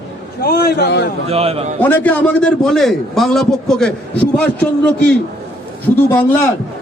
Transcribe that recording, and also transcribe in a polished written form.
অনেকে আমাদের বলে বাংলা পক্ষকে, সুভাষচন্দ্র কি শুধু বাংলার?